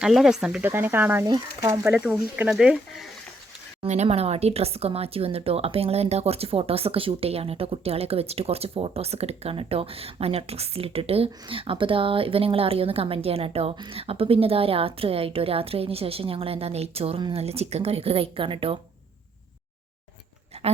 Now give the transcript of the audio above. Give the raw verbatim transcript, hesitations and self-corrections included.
നല്ല രസമുണ്ട് കേട്ടോ കാരണം കാണാനേ, കോമ്പല തൂങ്ങിക്കണത്. അങ്ങനെ മണവാട്ടി ഡ്രസ്സൊക്കെ മാറ്റി വന്നിട്ടോ. അപ്പോൾ ഞങ്ങൾ എന്താ കുറച്ച് ഫോട്ടോസൊക്കെ ഷൂട്ട് ചെയ്യാണ് കേട്ടോ. കുട്ടികളെയൊക്കെ വെച്ചിട്ട് കുറച്ച് ഫോട്ടോസൊക്കെ എടുക്കുകയാണ് കേട്ടോ, മഞ്ഞ ഡ്രസ്സിലിട്ടിട്ട്. അപ്പോൾ ഇതാ ഇവ നിങ്ങൾ അറിയുമെന്ന് കമൻറ്റ് ചെയ്യണം കേട്ടോ. അപ്പോൾ പിന്നെ ഇതാ രാത്രിയായിട്ടോ. രാത്രി ആയതിനു ശേഷം ഞങ്ങൾ എന്താ നെയ്ച്ചോറും നല്ല ചിക്കൻ കറിയൊക്കെ കഴിക്കുകയാണ് കേട്ടോ.